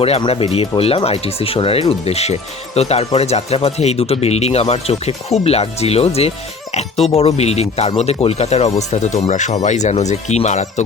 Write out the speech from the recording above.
করে আমরা বেরিয়ে পড়লাম আইটিসি সোনারের উদ্দেশ্যে। তো তারপরে যাত্রাপথে এই দুটো বিল্ডিং আমার চোখে খুব লাগছিল যে এত বড় বিল্ডিং, তার মধ্যে কলকাতার অবস্থা তো তোমরা সবাই জানো যে কি মারাত্মক।